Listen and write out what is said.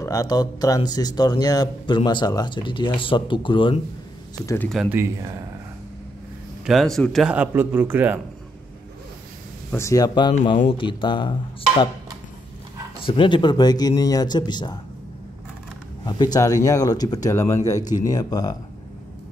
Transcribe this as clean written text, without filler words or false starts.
Atau transistornya bermasalah, jadi dia short to ground, sudah diganti ya. Dan sudah upload program. Persiapan mau kita start. Sebenarnya diperbaiki ininya aja bisa, tapi carinya kalau di pedalaman kayak gini apa.